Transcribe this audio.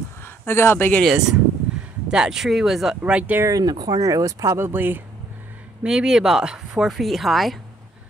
Look at how big it is. That tree was right there in the corner. It was probably maybe about 4 feet high.